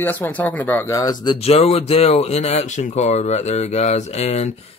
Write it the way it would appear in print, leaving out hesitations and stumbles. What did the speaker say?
That's what I'm talking about, guys. The Jo Adell in action card right there, guys. And